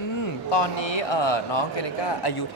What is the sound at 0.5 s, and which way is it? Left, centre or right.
A man's voice, left.